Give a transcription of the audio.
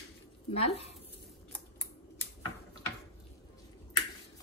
ملح.